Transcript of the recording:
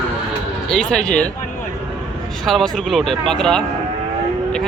এই সাইজের সার বাছুরগুলো ওঠে পাকড়া। এখানে।